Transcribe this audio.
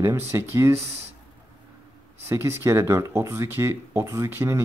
8 8 kere 4 32, 32'nin.